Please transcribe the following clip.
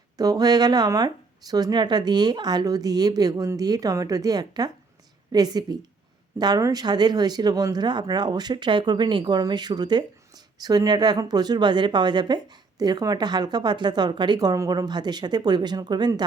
তো হয়ে গেল আমার সজনে ডাঁটা দিয়ে, আলু দিয়ে, বেগুন দিয়ে, টমেটো দিয়ে একটা রেসিপি। দারুণ স্বাদের হয়েছিল বন্ধুরা, আপনারা অবশ্যই ট্রাই করবেন এই গরমের শুরুতে। সজনে ডাঁটা এখন প্রচুর বাজারে পাওয়া যাবে। তো এরকম একটা হালকা পাতলা তরকারি গরম গরম ভাতের সাথে পরিবেশন করবেন।